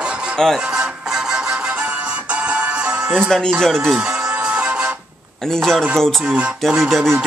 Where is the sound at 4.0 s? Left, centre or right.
Centre.